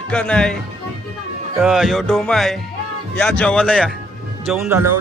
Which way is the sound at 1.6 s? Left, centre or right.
Centre.